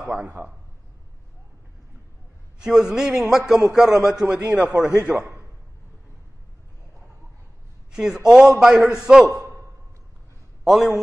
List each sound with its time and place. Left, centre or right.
0.1 s a man's voice: right
2.6 s a man's voice: centre
7.9 s a man's voice: centre
10.6 s a man's voice: centre